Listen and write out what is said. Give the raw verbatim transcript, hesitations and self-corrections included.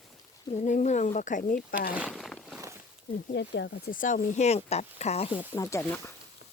อยู่ในเมืองบ่ไข่มีป่า อืมยายเตียวก็สิเศร้ามีแห้งตัดขาเห็ดเนาะจ้ะเนาะ